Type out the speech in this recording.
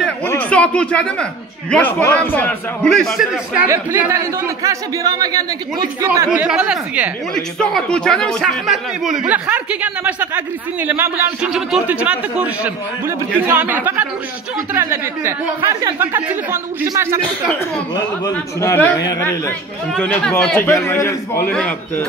12 soat o'chadimi? Yosh bolam bor. Bular ishini ishlari. Plitali donni kasha bera olmagandan keyin qo'chib ketadi bolasiga. 12 soat o'chadimi? Shaxmatniy bo'lib. Bular har kelganda mana shunaqa agressivnilar. Men bularni 3-mi, 4-marta ko'rishim. Bular bir kunga olmaydi. Faqat urushish uchun o'tiradilar bu yerda. Har gal faqat telefonni urishib mana shunaqa o'tiradi. Bo'ldi, bo'ldi, tushunarli. Menga qaranglar. Imkoniyat boricha galma-gal olinyapti.